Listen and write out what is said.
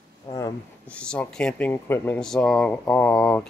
This is all camping equipment. This is all